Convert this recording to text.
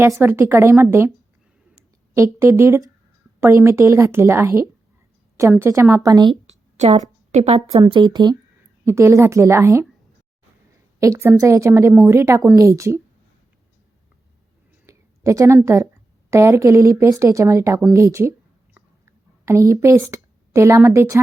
गॅसवरती कढईमध्ये 1 ते 1.5 पळी मी तेल घातलेलं आहे. चमच्याच्या मापाने 4 ते 5 चमचे इथे मी तेल घातलेलं आहे. 1 चमचा याच्यामध्ये मोहरी टाकून घ्यायची. त्याच्यानंतर तयार केलेली पेस्ट याच्यामध्ये टाकून घ्यायची आणि ही पेस्ट तेलामध्ये छान.